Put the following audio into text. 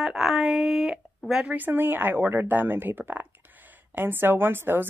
I read recently, I ordered them in paperback. And so once those